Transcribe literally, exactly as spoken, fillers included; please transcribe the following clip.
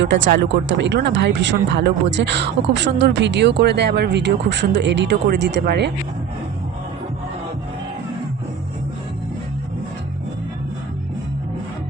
ভিডিওটা চালু করতে হবে, এগুলো না ভাই ভীষণ ভালো বোঝে। ও খুব সুন্দর ভিডিও করে দেয়, আবার ভিডিও খুব সুন্দর এডিটও করে দিতে পারে।